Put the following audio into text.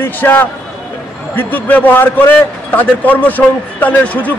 রিক্সা বিদ্যুৎ ব্যবহার করে তাদের কর্মসংস্থানের সুযোগ।